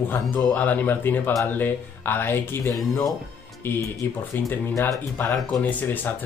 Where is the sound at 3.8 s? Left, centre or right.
Left.